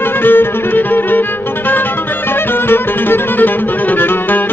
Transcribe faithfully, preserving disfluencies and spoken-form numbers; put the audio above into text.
(no speech)